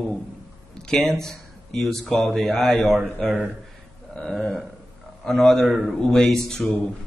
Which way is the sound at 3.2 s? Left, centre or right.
Right.